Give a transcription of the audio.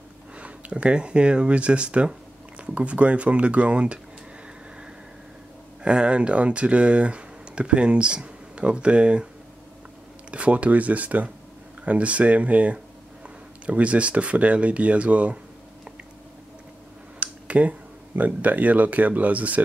Okay, here a resistor going from the ground and onto the pins of the photoresistor, and the same here, a resistor for the LED as well. Okay, that yellow cable, as I said